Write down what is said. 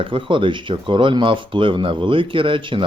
Так виходить, що король мав вплив на великі речі, на